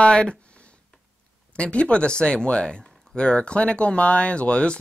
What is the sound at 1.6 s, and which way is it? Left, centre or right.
Speech, left.